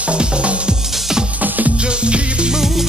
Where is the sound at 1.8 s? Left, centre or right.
Right.